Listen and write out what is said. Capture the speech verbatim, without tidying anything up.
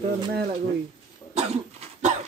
Kene lek kuwi.